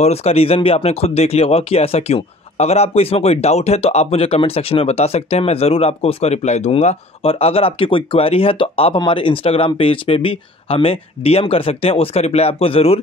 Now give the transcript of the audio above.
और उसका रीज़न भी आपने खुद देख लिया होगा कि ऐसा क्यों। अगर आपको इसमें कोई डाउट है तो आप मुझे कमेंट सेक्शन में बता सकते हैं, मैं ज़रूर आपको उसका रिप्लाई दूंगा। और अगर आपकी कोई क्वेरी है तो आप हमारे इंस्टाग्राम पेज पे भी हमें डीएम कर सकते हैं, उसका रिप्लाई आपको ज़रूर।